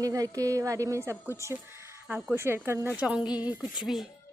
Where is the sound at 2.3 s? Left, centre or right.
Right.